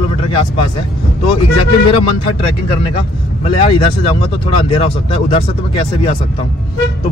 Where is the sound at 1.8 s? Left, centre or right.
Centre.